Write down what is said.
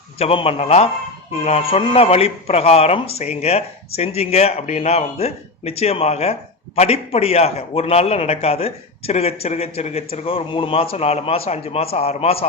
ஜபம் பண்ணலாம். நான் சொன்ன வழி பிரகாரம் செய்யுங்க. செஞ்சீங்க அப்படின்னா வந்து நிச்சயமாக படிப்படியாக, ஒரு நாளில் நடக்காது, சிறுக சிறுக சிறுக சிறுக ஒரு 3 மாதம், 4 மாதம், 5 மாதம், 6 மாதம்.